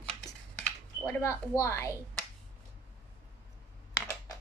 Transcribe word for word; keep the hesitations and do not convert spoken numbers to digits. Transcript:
What about Y?